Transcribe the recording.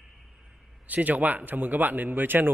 Xin chào các bạn, chào mừng các bạn đến với channel.